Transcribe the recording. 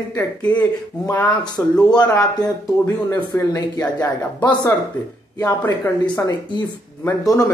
के marks lower आते हैं तो भी उन्हें फेल नहीं किया जाएगा, बशर्ते यहाँ पर एक कंडीशन है, इफ, मैं दोनों में।